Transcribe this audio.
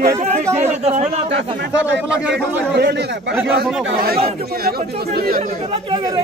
Sir, उपला gate खोलो।